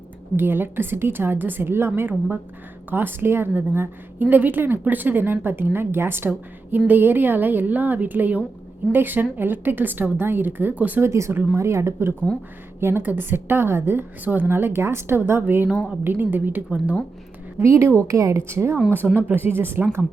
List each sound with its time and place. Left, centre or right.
0.3 s a woman's voice: right
11.0 s a woman's voice: right
17.6 s a woman's voice: right